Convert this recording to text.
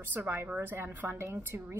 survivors and funding to